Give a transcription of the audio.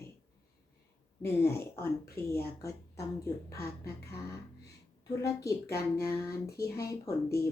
เหนื่อยอ่อนเพลียก็ต้องหยุดพักนะคะ ธุรกิจการงานที่ให้ผลดี